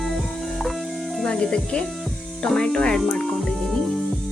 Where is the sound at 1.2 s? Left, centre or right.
Centre.